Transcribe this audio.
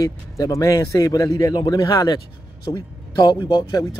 That my man said, but I leave that alone. But let me holler at you. So we talk, we walk, we talk.